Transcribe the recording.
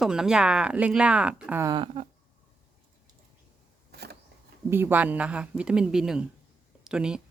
สมน้ำยาเร่งรากB1 นะคะ วิตามิน B1 ตัวนี้